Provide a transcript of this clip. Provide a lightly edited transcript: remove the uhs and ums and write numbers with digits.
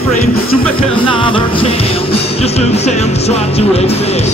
Afraid to make another chance, just to sense what to expect.